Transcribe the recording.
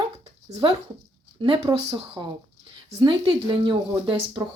Зверху не просохав. Знайти для нього десь.